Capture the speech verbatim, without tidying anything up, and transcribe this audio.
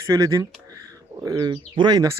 Söyledin. Ee, burayı nasıl